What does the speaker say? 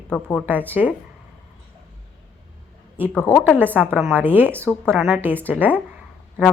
இப்போ போட்டாச்சு. இப்போ ஹோட்டலில் சாப்பிட்ற மாதிரியே சூப்பரான டேஸ்ட்டில்.